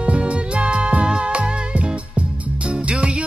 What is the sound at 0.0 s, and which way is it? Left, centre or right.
Music, right.